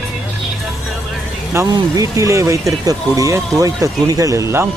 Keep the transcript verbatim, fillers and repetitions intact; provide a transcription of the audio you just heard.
நம் வீட்டிலே வைத்திருக்கக்கூடிய துவைத்த துணிகள் எல்லாம்.